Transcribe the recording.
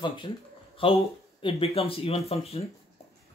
Function, how it becomes even function.